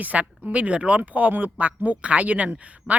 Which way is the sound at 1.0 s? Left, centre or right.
Right.